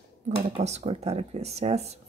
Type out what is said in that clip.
Agora, eu posso cortar aqui o excesso.